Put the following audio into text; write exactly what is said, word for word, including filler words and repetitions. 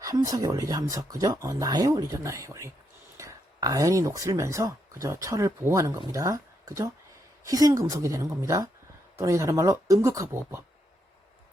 함석의 원리죠. 함석. 그죠? 어, 나의 원리죠. 나의 원리. 아연이 녹슬면서, 그죠? 철을 보호하는 겁니다. 그죠? 희생금속이 되는 겁니다. 또는 다른 말로 음극화 보호법.